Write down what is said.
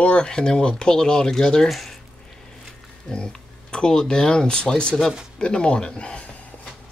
And then we'll pull it all together and cool it down and slice it up in the morning.